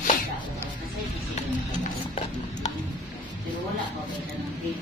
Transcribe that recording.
Kasi sila nakadaog sa bidding. Pero wala pa kay kanang.